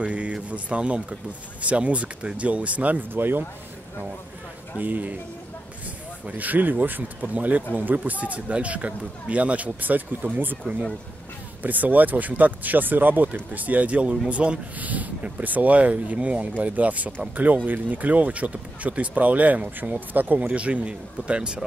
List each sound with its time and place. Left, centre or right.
0.0 s speech: right
4.7 s speech: right
6.3 s speech: right
11.6 s speech: right